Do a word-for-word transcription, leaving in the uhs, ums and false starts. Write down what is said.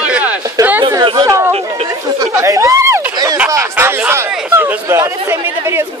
This is so. Hey, stay inside, stay inside. You gotta send me the videos.